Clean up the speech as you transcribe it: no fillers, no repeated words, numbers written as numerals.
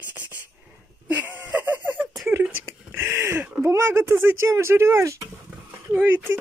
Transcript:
Дурочка. Бумагу ты зачем жрешь? Ой, ты.